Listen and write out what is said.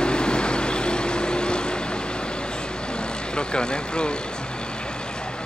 Bro, gandeng, bro.